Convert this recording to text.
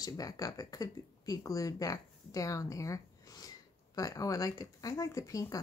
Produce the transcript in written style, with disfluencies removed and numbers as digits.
It back up. It could be glued back down there. But oh, I like the pink on.